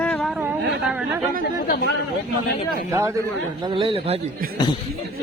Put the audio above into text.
વારો આવો તો આવે ના. લઈ લે ભાજી.